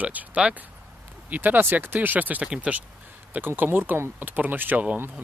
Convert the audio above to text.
Tak? I teraz jak ty już jesteś takim też taką komórką odpornościową,